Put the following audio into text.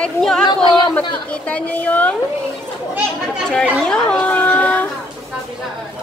Nyo ako, makikita nyo yung picture nyo.